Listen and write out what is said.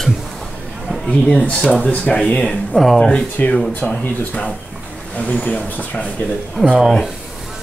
He didn't sub this guy in. Oh. 32, and so he just now, I think he was just trying to get it. Oh.